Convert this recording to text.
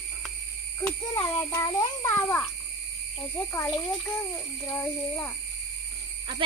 കുത്തില്ല, വേട്ടാളി ഉണ്ടാവാ. പക്ഷെ കളിയൊക്കെ ദ്രോഹികളാ. അപ്പൊ.